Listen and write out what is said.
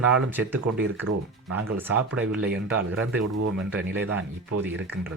நாளும் செத்து கொண்டிருக்கிறோம். நாங்கள் சாப்பிடவில்லை என்றால் இறந்து விடுவோம் என்ற நிலைதான் இப்போது இருக்கின்றது.